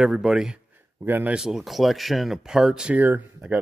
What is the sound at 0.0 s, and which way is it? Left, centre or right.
Speech, centre.